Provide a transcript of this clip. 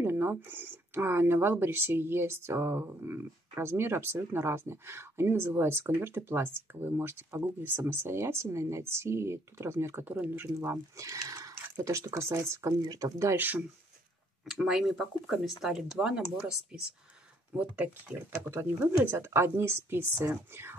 Но на Wildberries есть размеры абсолютно разные. Они называются конверты пластиковые. Можете погуглить самостоятельно и найти тот размер, который нужен вам. Это что касается конвертов. Дальше. Моими покупками стали два набора спиц. Вот такие. Вот так вот они выглядят. Одни спицы.